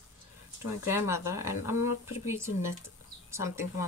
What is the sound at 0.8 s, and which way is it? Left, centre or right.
Speech, centre.